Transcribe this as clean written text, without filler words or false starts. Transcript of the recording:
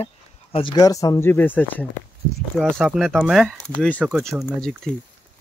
અજગર સમજી બેસે છે. તો આ સાપને તમે જોઈ શકો છો નજીકથી.